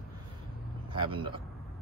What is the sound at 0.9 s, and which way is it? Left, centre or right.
Speech, centre.